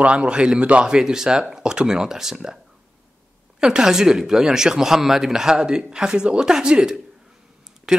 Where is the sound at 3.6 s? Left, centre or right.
Centre.